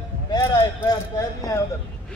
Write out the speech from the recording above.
पैर आए, पैर, पैर नहीं आया उधर।